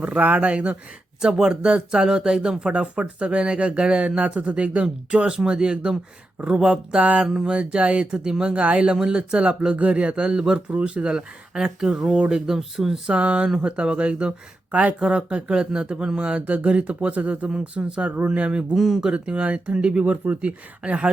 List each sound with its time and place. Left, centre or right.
0.0 s speech: right
1.2 s speech: centre
7.3 s speech: centre
7.5 s speech: right; by 13.0 s centre
13.1 s speech: right
18.7 s speech: centre
19.1 s speech: right